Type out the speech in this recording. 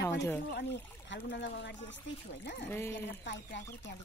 ठाउँ थियो। अनि फाल्गु नदीको अगाडि चाहिँ यस्तै थियो होइन, त्यहाँनिर पाइप राखेर त्यहाँदेखि।